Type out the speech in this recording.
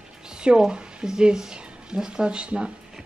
Все здесь достаточно.